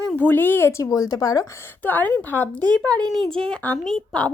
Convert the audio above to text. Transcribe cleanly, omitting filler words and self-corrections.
আমি ভুলেই গেছি বলতে পারো। তো আর আমি ভাবতেই পারিনি যে আমি পাবো।